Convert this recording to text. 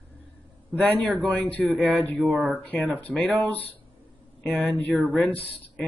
Then you're going to add your can of tomatoes and your rinsed